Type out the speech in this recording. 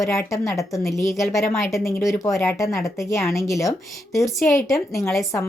പോരാട്ടം നടത്തുന്നു, ലീഗൽ പരമായിട്ട് എന്തെങ്കിലും ഒരു പോരാട്ടം നടത്തുകയാണെങ്കിലും തീർച്ചയായിട്ടും നിങ്ങളെ.